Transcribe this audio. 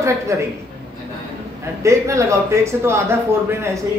Attract करेगी? Take ना लगाओ, टेक से तो आधा फोर ब्रेन ऐसे ही।